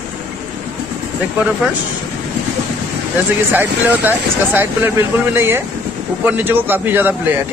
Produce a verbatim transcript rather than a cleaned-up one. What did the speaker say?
देख पा रहे हो फ्रेंड्स, जैसे कि साइड प्ले होता है, इसका साइड प्ले बिल्कुल भी नहीं है, ऊपर नीचे को काफी ज्यादा प्ले है।